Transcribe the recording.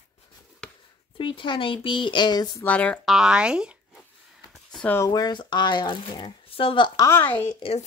310AB is letter I. So where's I on here? So the I is